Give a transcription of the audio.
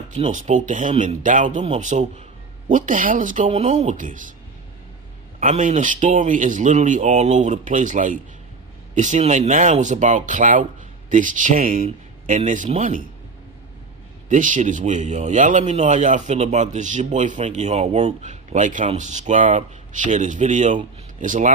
You know, spoke to him and dialed him up. So what the hell is going on with this? I mean, the story is literally all over the place. Like, it seems like now it's about clout, this chain, and this money. This shit is weird, y'all. Y'all let me know how y'all feel about this. It's your boy Frankie Hard Work. Like, comment, subscribe, share this video. It's a lot.